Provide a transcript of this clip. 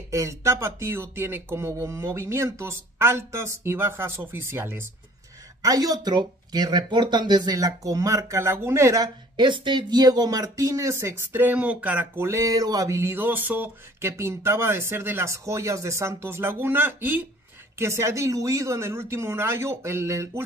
El tapatío tiene como movimientos altas y bajas oficiales. Hay otro que reportan desde la comarca lagunera, este Diego Martínez, extremo, caracolero, habilidoso, que pintaba de ser de las joyas de Santos Laguna y que se ha diluido en el último año.